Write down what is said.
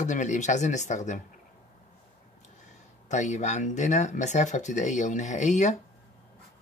ال A، مش عايزين نستخدمها. طيب عندنا مسافة ابتدائية ونهائية.